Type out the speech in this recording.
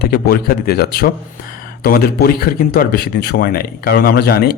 থেকে পরীক্ষা দিতে যাচ্ছ, তোমাদের পরীক্ষার কিন্তু আর বেশি দিন সময় নাই। কারণ আমরা জানি